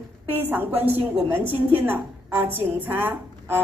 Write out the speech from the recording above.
非常关心我们今天呢警察。